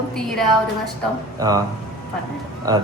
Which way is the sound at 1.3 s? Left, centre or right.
Centre.